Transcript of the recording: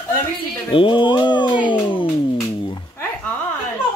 Let me see, baby. Ooh. Right on.